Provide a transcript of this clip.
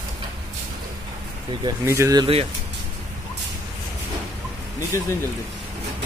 ठीक है, नीचे से जल रही है, नीचे से नहीं जल रही।